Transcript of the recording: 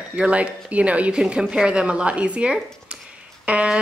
You're like, you know, you can compare them a lot easier. And